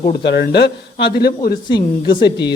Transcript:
കൊടുത്തിട്ടുണ്ട്. അതിലും ഒരു സിങ്ക് സെറ്റ്.